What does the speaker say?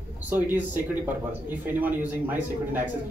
So it is security purpose. If anyone using my security and access.